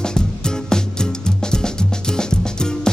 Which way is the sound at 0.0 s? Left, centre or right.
Left.